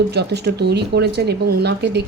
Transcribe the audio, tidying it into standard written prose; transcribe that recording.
যথেষ্ট তৈরি করেছেন এবং ওনাকে দেখে।